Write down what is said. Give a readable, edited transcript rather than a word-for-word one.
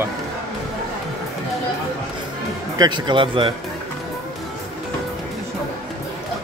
Как шоколад, Зая?